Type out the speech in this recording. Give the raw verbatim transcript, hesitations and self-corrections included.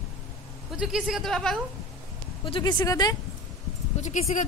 ପୁଚୁ, କିସ୍ କରିଦେ ବାପାକୁ। ପୁଚୁ, କିସ୍ କରିଦେ। ପୁଚୁ, କିସ୍।